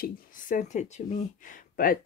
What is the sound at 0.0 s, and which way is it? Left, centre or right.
Speech, left.